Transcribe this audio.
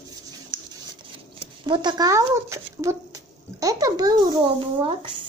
Вот такая вот, вот это был Roblox.